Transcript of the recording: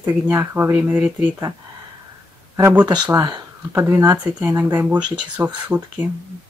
Днях во время ретрита работа шла по 12, а иногда и больше часов в сутки.